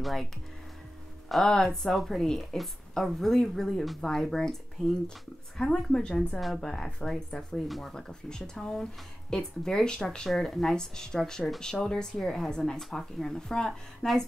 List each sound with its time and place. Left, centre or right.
0.0 s a woman's voice: centre
1.4 s a woman's voice: centre
7.8 s speech: centre